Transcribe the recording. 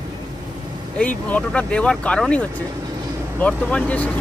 এই মোটোটা দেওয়ার কারণই হচ্ছে বর্তমান যে